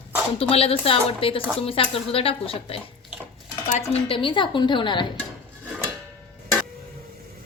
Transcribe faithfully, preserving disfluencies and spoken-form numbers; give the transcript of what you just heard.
पण तुम्हाला जसं आवडतंय तसं तुम्ही साखरसुद्धा टाकू शकताय. पाच मिनटं मी झाकून ठेवणार आहे.